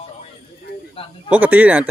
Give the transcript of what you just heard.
ปกติเนี่ย